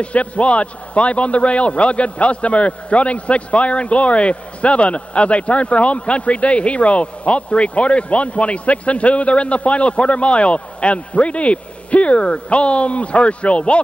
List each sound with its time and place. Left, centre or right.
0.0 s a man's voice: left